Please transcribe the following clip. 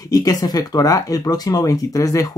y que se efectuará el próximo 23 de